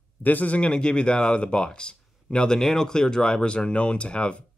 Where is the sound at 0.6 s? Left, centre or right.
Left.